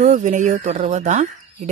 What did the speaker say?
வினையோ தொடர்வதுதான்.